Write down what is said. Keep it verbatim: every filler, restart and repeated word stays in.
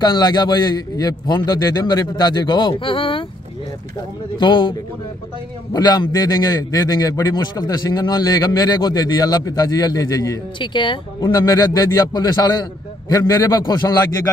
कहने लगा भाई ये फोन तो दे दे मेरे पिताजी को। हाँ, हाँ। तो बोले हम दे देंगे दे देंगे। बड़ी मुश्किल से सिंह ने लेकर मेरे को दे दिया, अल्लाह पिताजी ये ले जाइए। ठीक है। उन्होंने मेरे दे दिया पुलिस वाले, फिर मेरे पर खोसन लग गए।